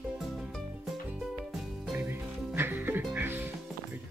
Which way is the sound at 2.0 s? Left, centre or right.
Right.